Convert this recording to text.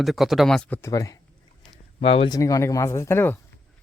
মধ্যে কতটা মাছ পড়তে পারে। বাবা বলছে নাকি অনেক মাছ আছে, তাহলে।